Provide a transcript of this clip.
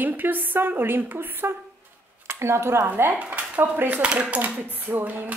Olympus naturale, e ho preso tre confezioni.